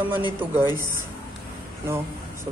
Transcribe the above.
Naman ito guys, no? So,